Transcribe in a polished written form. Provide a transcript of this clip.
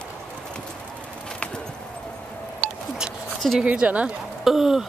Did you hear Jenna? Yeah. Ugh.